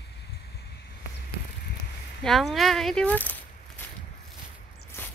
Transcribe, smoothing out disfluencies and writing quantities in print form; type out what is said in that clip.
야옹아, 이리 와.